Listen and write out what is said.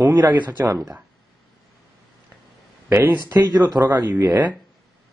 동일하게 설정합니다. Main stage로 돌아가기 위해.